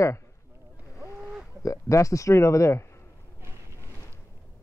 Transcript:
That's the street over there.